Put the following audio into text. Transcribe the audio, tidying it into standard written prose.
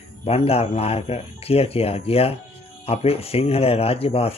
බණ්ඩාරනායක කිය කියා ගියා අපි සිංහල රාජ්‍ය භාෂාව.